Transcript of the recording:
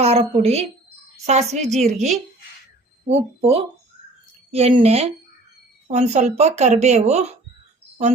ಖಾರ ಪುಡಿ, ಸಾಸಿವೆ, ಜೀರಿಗೆ, ಉಪ್ಪು, ಎಣ್ಣೆ, ಒಂದು ಸ್ವಲ್ಪ ಕರಿಬೇವು, ಒಂದು.